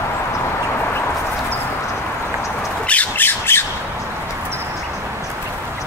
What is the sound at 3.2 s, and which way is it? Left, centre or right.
Squawk, left.